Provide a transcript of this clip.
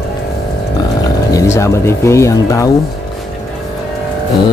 Nah, jadi sahabat TV yang tahu.